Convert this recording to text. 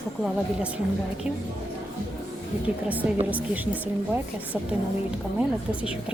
Поклала біля слінбеків. Які красиві розкішні слінбеки з сатинової тканини.